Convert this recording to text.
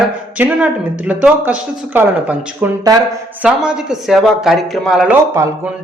చిన్ననాటి మిత్రులతో కష్టసుఖాలను పంచుకుంటారు. సామాజిక సేవా కార్యక్రమాలలో పాల్గొంటారు.